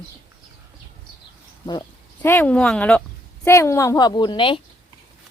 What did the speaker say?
บ่แซงม่วงอะลูกแซงม่วงพ่อบุญเด้